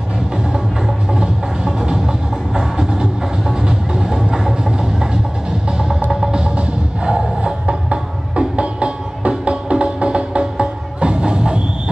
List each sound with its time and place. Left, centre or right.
0.5 s music: centre
4.6 s vehicle: centre
5.7 s music: centre
6.3 s a sound: right